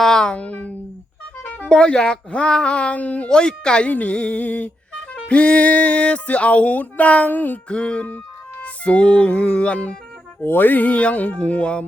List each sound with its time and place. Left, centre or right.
0.0 s music: centre
0.3 s speech: left
1.5 s music: left
1.7 s speech: centre
3.2 s speech: centre; by 7.6 s left
7.7 s speech: left
8.0 s music: left
10.4 s speech: left